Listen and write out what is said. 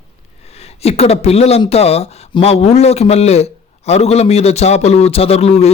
ఇక్కడ పిల్లలంతా మా ఊళ్ళోకి మళ్ళీ అరుగుల మీద చాపలు చదర్లు.